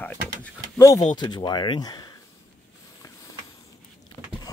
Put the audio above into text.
High voltage, low voltage wiring.